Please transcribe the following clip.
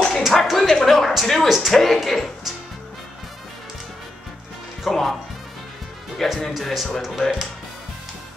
Fucking tackling it when all I had to do was take it. Come on. We're getting into this a little bit.